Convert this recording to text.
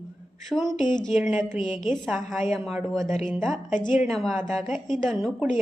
ಶುಂಠಿ ಜೀರ್ಣಕ್ರಿಯೆಗೆ ಸಹಾಯ ಮಾಡುವುದರಿಂದ ಅಜೀರ್ಣವಾದಾಗ ಇದನ್ನು ಕುಡಿಯಬಹುದು.